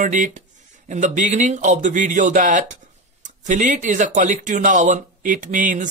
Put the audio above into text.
It in the beginning of the video that fleet is a collective noun. It means